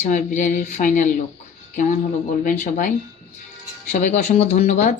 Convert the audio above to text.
আমার বিরিয়ানির final look কেমন হলো বলবেন সবাই। সবাইকে অসংখ্য ধন্যবাদ।